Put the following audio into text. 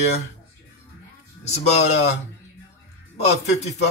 Here. It's about 55.